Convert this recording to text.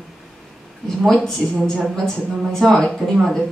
Ja siis ma otsisin sealt, mõtlesin, et no ma ei saa ikka niimoodi, et.